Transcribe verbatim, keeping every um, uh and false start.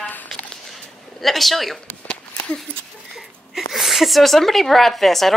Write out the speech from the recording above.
Let me show you. So somebody brought this. I don't